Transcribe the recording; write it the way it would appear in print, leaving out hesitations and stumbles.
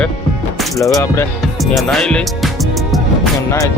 એટલે હવે આપણે ત્યાં નાહી લઈ, નાહી.